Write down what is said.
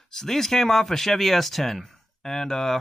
So these came off a Chevy S10, and